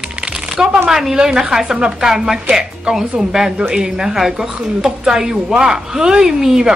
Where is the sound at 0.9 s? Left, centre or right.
Centre.